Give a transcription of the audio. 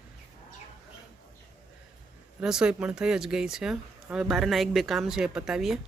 રસોઈ પણ થઈ જ ગઈ છે. હવે બહારના એક બે કામ છે એ પતાવીએ.